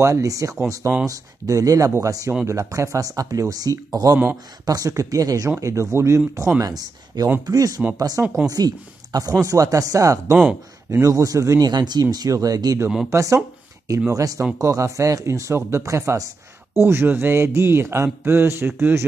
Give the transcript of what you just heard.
Les circonstances de l'élaboration de la préface appelée aussi roman, parce que Pierre et Jean est de volume trop mince. Et en plus, Maupassant confie à François Tassart, dont le nouveau souvenir intime sur Guy de Maupassant, il me reste encore à faire une sorte de préface où je vais dire un peu ce que je